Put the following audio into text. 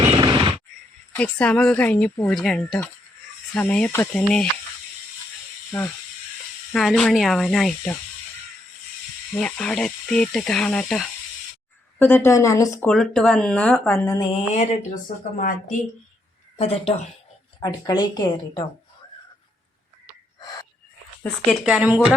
എക്സാമൊക്കെ കഴിഞ്ഞ് പോരുകയാണ് കേട്ടോ. സമയം ഇപ്പം തന്നെ 4 മണിയാവാനായിട്ടോ. ഇനി അവിടെ എത്തിയിട്ട് കാണാട്ടോ. ഇപ്പോൾ ഇതട്ടോ ഞാൻ സ്കൂളിട്ട് വന്ന് നേരെ ഡ്രസ്സൊക്കെ മാറ്റി ഇപ്പം ഇതട്ടോ അടുക്കളയിൽ കയറിട്ടോ. നിസ്കരിക്കാനും കൂടെ.